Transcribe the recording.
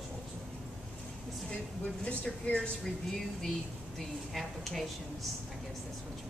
Also. Would Mr. Pierce review the applications, I guess that's what you